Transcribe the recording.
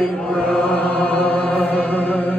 Bright.